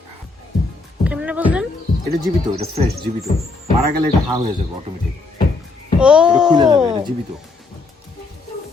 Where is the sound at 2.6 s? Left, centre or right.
Centre.